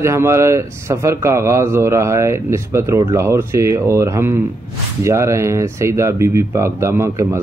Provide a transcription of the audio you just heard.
हमारे सफ़र का आगाज़ हो रहा है निस्बत रोड लाहौर से और हम जा रहे हैं सईदा बीबी पाक दामा के।